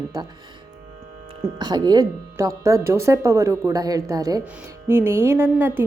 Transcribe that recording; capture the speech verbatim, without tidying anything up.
ಅಂತ. ಹಾಗೆಯೇ doctor Joseph ಅವರು ಕೂಡ ಹೇಳ್ತಾರೆ, ನೀನೇನನ್ನು.